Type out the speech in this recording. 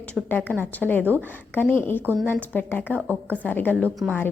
చుట్టాక నచ్చలేదు, కానీ ఈ కుందన్స్ పెట్టాక ఒక్కసారిగా లుక్ మారి.